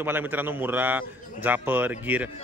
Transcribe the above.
तुम्हाला मित्रांनो मुर्रा, जाफर, गिर.